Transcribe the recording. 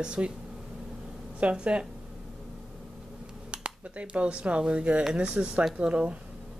Sweet Sunset. But they both smell really good. And this is like little